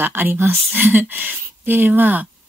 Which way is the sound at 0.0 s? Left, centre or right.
Right.